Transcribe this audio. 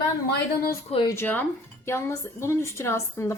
Ben maydanoz koyacağım. Yalnız bunun üstüne aslında.